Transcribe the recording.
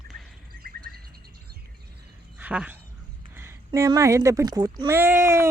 ค่ะ แน่มาเห็นแต่เพิ่นขุดแม่